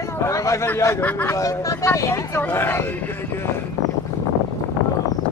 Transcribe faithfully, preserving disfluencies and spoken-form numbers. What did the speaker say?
Ja, maar mij verder niet uit hoor. Maar, eh, ja, ik, ik, eh,